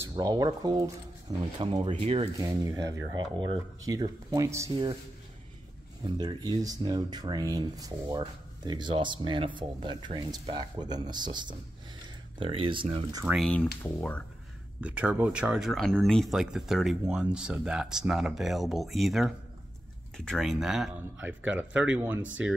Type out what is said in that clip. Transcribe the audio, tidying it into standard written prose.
Raw water cooled. And we come over here again, you have your hot water heater points here, and there is no drain for the exhaust manifold that drains back within the system. There is no drain for the turbocharger underneath like the 31, so that's not available either to drain that. I've got a 31 series.